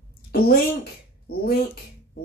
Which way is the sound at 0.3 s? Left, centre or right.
Left.